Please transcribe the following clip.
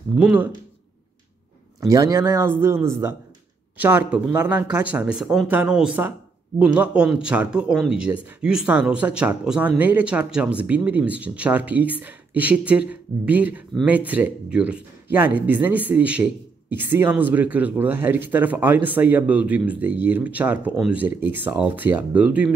Bunu yan yana yazdığınızda çarpı bunlardan kaç tane? Mesela 10 tane olsa bunda 10 çarpı 10 diyeceğiz. 100 tane olsa çarpı. O zaman neyle çarpacağımızı bilmediğimiz için çarpı x eşittir 1 metre diyoruz. Yani bizden istediği şey x'i yalnız bırakıyoruz burada. Her iki tarafı aynı sayıya böldüğümüzde 20 çarpı 10 üzeri eksi 6'ya böldüğümüzde.